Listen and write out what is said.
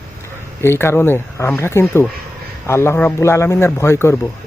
এই কারণে আমরা কিন্তু আল্লাহ রাব্বুল আলামিনের ভয় করব।